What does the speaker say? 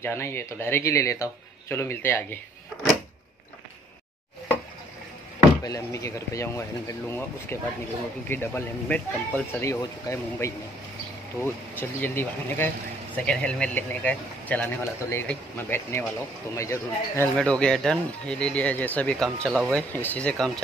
जाना ही है तो डायरेक्ट ही ले लेता हूँ। चलो मिलते हैं आगे। पहले अम्मी के घर पे जाऊँगा, हेलमेट लूँगा, उसके बाद निकलूँगा, क्योंकि double helmet compulsory हो चुका है मुंबई में। तो जल्दी जल्दी भागने का है, सेकेंड हेलमेट लेने का है। चलाने वाला तो ले गई, मैं बैठने वाला हूँ तो मैं ज़रूर। हेलमेट हो गया डन, ये ले लिया है, जैसा भी काम चला हुआ है इसी से काम चला।